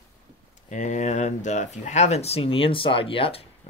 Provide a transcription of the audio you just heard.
And if you haven't seen the inside yet,